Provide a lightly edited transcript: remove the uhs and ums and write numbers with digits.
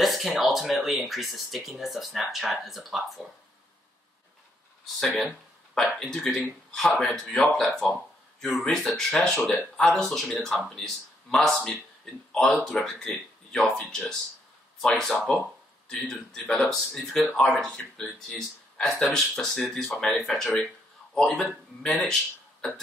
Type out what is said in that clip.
This can ultimately increase the stickiness of Snapchat as a platform. Second, by integrating hardware into your platform, you raise the threshold that other social media companies must meet in order to replicate your features. For example, do you need to develop significant R&D capabilities, establish facilities for manufacturing, or even manage a